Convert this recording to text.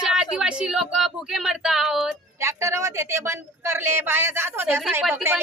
आदिवासी लोक भुके मरत आहोत. ट्रॅक्टर होते ते बंद करले, बाया जात होत्या साहेब. सगळी पत्ती.